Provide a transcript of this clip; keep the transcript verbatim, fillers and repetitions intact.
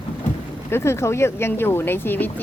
ก็คือเขายังอยู่ในชีวิตจ